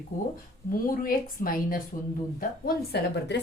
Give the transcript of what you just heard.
3x minus 1 ಅಂತ ಒಂದ್ಸಲ ಬರೆದ್ರೆ.